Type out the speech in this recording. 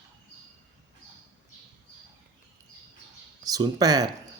08